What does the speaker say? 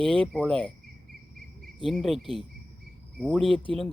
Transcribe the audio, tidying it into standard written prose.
போல இன்றைக்கு ஊழியத்திலும்.